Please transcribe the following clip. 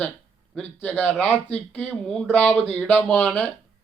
விருச்சக ராசிக்கு மூன்றாவது இடமான